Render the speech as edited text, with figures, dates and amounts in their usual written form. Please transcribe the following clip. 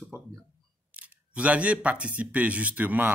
Se porte bien. Vous aviez participé justement